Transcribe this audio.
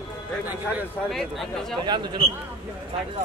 मैं अंदर जाऊँ?